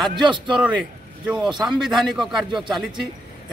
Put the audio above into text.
ରାଜ୍ୟ ସ୍ତରରେ ଯେଉଁ ଅସାମ୍ବିଧାନିକ କାର୍ଯ୍ୟ ଚାଲିଛି।